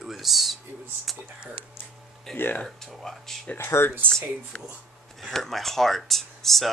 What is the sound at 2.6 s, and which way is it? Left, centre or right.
Speech, centre.